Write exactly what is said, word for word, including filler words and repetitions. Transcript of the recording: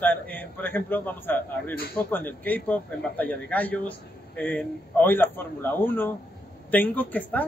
En, por ejemplo, vamos a abrir un poco en el K-pop, en Batalla de Gallos, en hoy la Fórmula uno. Tengo que estar.